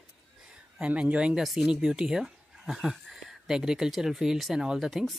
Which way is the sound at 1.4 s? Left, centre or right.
Centre.